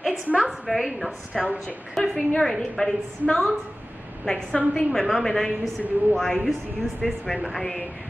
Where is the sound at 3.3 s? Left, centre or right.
Centre.